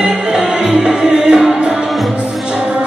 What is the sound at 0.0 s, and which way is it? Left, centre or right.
Music, centre.